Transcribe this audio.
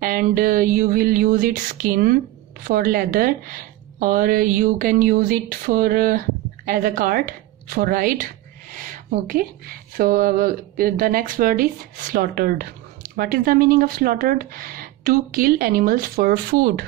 And you will use its skin for leather, or you can use it for as a cart for ride. Okay, so the next word is slaughtered. What is the meaning of slaughtered? To kill animals for food.